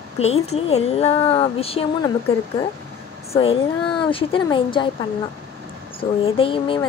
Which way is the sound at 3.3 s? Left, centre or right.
Left.